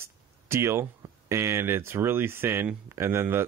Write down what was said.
steel and it's really thin, and then